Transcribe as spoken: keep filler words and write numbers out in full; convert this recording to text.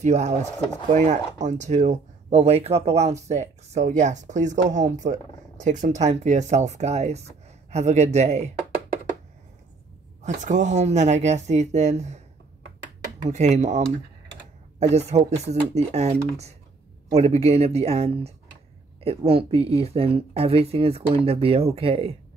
Few hours, because it's going at on two. We'll wake up around six. So yes, please go home for take some time for yourself, guys. Have a good day. Let's go home then, I guess, Ethan. Okay, Mom. I just hope this isn't the end. Or the beginning of the end. It won't be, Ethan. Everything is going to be okay.